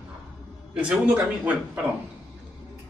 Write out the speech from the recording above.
El segundo camino, bueno, perdón.